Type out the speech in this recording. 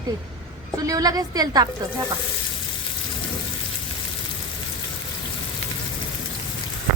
ते चुलीवर लगेच तेल तापतं, हे का.